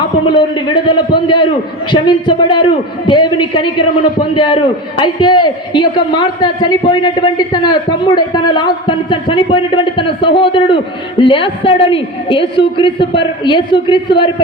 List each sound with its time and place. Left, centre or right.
0.3 s a man's voice: centre